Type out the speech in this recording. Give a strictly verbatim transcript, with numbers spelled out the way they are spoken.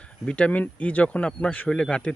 Vitamin E যখন আপনার শরীরে ঘাটতি।